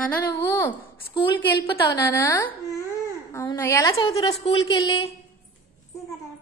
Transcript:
నాన్న నువ్వు స్కూల్కి వెళ్ళిపోతావు నానా? అవునా? ఎలా చదువుతురా స్కూల్కి వెళ్ళి?